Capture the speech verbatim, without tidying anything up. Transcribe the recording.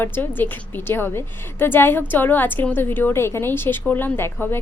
পারছো যে পিঠে হবে। তো যাই হোক, চলো আজকের মতো ভিডিওটা এখানেই শেষ করলাম। দেখা হবে।